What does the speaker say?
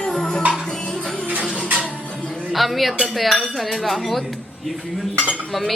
आम्ही आता तयार झालेलो आहोत. मम्मी.